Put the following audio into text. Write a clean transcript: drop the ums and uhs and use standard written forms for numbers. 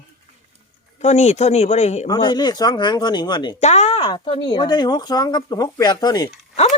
เท่านี้เท่านี้บ่ได้ เอาได้เลขสองหางเท่านี้งวดนี้ จ้าเท่านี้ โอ้ยได้62กับ68เท่านี้ เอามั